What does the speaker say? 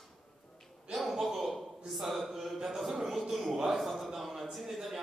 Vediamo un poco, questa piattaforma è molto nuova, è fatta da un'azienda italiana.